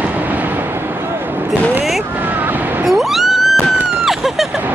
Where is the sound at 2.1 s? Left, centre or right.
Right.